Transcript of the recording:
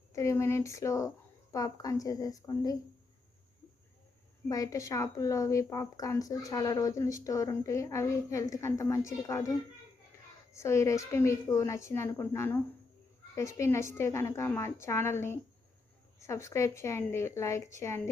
3 మినిట్స్లో పాప్కార్న్ చేసేసుకోండి. బయట షాపుల్లో అవి పాప్కార్న్స్ చాలా రోజులు స్టోర్ ఉంటాయి, అవి హెల్త్కి అంత మంచిది కాదు. సో ఈ రెసిపీ మీకు నచ్చింది అనుకుంటున్నాను. రెసిపీ నచ్చితే కనుక మా ఛానల్ని సబ్స్క్రైబ్ చేయండి, లైక్ చేయండి.